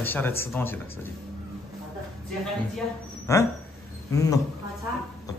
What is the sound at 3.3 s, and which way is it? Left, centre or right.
A man's voice, centre.